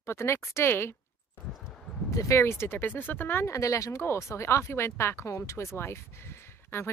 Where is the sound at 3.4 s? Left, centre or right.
Left.